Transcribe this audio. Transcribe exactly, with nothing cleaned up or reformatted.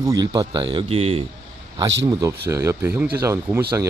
중국 일바다에 여기 아시는 분도 없어요. 옆에 형제자원 고물상.